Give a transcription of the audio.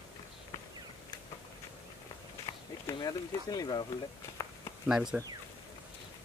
এই কেমেৰাটো বিচাৰিছিল নি বাৰু আচলতে? নাই বিচৰা।